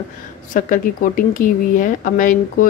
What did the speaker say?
शक्कर की कोटिंग की हुई है। अब मैं इनको